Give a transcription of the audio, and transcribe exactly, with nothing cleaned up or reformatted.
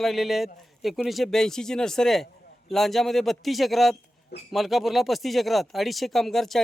लागलेले आहेत. एकोणीसशे ब्याऐंशीची नर्सरी आहे. लांजामध्ये बत्तीस एकरात, मलकापूरला पस्तीस एकरात अडीचशे कामगार चाळीस.